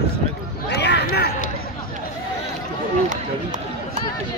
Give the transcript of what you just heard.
يا أحمد.